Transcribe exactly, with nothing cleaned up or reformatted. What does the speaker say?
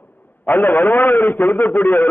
அந்த வருமான வரி செலுத்தக்கூடிய.